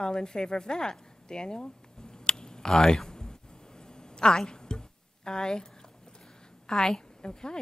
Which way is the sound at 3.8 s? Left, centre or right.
Centre.